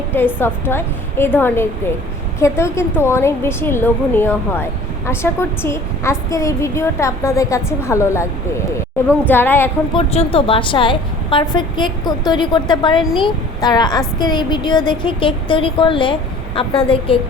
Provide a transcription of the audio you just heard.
অনেকটাই সফট হয়। এই ধরনের কেক খেতেও কিন্তু অনেক বেশি লোভনীয় হয়। আশা করছি আজকের এই ভিডিওটা আপনাদের কাছে ভালো লাগবে। এবং যারা এখন পর্যন্ত বাসায় পারফেক্ট কেক তৈরি করতে পারেননি, তারা আজকের এই ভিডিও দেখে কেক তৈরি করলে আপনাদের কেক।